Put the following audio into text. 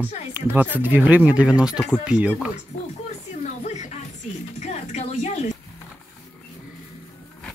22 гривні 90 копійок. У курсі нових акцій. Картка лояльності.